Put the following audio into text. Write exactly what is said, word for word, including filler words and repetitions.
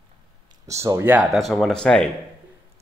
So yeah, that's what I want to say.